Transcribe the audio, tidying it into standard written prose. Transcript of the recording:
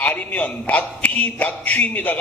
R이면 not P, not Q입니다.